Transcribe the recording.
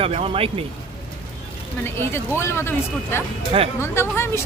হবে, আমার মাইক নেই। মানে এই যে গোল মতো বিস্কুটটা, হ্যাঁ, নোনতা হয় মিষ্টি।